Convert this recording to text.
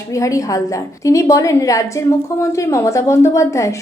বিহারী হালদার। তিনি বলেন, রাজ্যের মুখ্যমন্ত্রী মমতা বন্দ্যোপাধ্যায়।